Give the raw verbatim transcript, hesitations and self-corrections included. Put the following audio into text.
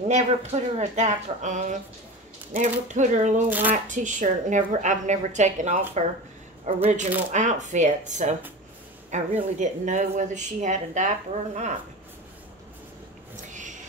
Never put her a diaper on. Never put her a little white t-shirt. Never, I've never taken off her original outfit, so I really didn't know whether she had a diaper or not.